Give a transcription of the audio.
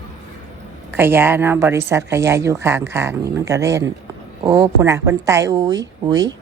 ขยะเนาะ บริษัทขยะอยู่ข้างๆ นี่มันก็เล่น โอ้ พุ้นน่ะ เพิ่นไต่ อุ้ย อุ้ย